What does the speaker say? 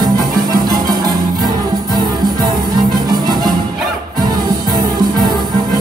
(no speech)